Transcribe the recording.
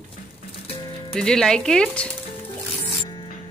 Did you like it? Yes.